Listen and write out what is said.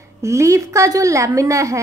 Leaf का जो lamina है।